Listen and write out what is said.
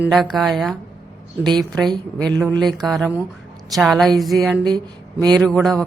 బెండకాయ deep fry వెల్లుల్లి కారము చాలా ఈజీ అండి. మీరు కూడా.